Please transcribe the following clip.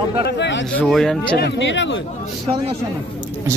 Живой ham nechadan?